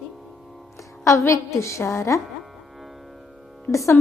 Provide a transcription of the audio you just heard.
Avyakt Ishara.